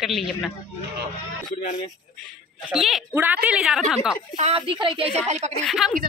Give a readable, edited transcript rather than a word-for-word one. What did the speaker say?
कर लीजिए अपना। ये उड़ाते ले जा रहा था हमको। हाँ, दिख रही थी ऐसे खाली पकड़ी। हम।